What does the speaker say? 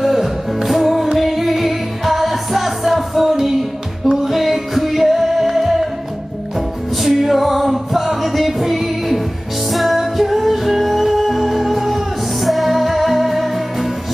Pour minuit à la symphonie, au requiem, tuant par dépit ce que je sais.